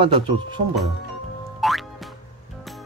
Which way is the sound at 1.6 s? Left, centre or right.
Centre.